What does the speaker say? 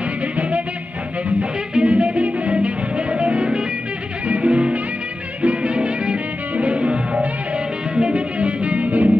(no speech)